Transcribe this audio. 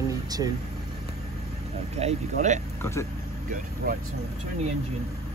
Need to. Okay, have you got it? Got it. Good. Right, so I'm going to turn the engine.